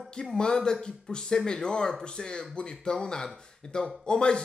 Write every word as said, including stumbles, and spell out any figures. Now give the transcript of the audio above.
Que manda que por ser melhor, por ser bonitão, nada. Então, o mais